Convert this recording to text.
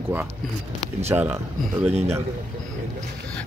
Quoi, incha Allah, loolu la ñuy ñaan.